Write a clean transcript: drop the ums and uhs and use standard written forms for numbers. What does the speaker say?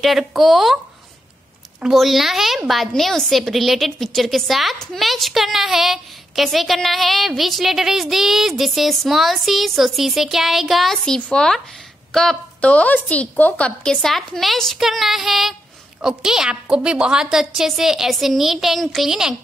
Letter को बोलना है, बाद में उससे रिलेटेड पिक्चर के साथ मैच करना है। कैसे करना है? Which letter is this? This is small c. So C से क्या आएगा? C for cup. तो सी को कप के साथ मैच करना है। ओके, आपको भी बहुत अच्छे से ऐसे neat and clean.